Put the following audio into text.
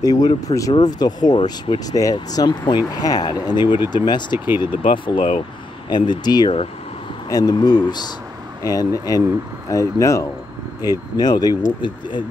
They would have preserved the horse, which they at some point had, and they would have domesticated the buffalo and the deer and the moose. And no, they.